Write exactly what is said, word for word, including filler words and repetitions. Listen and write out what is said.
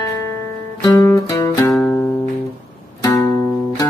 (no speech)